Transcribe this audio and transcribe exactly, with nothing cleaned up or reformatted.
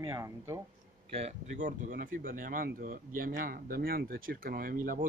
Amianto, che ricordo che una fibra di amianto, di amianto è circa novemila volte.